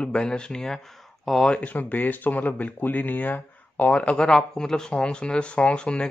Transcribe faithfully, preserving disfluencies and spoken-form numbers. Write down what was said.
Balance नहीं है और इसमें बेस तो मतलब बिल्कुल ही नहीं है। और अगर आपको मतलब सॉन्ग सुनने तो सॉन्ग सुनने।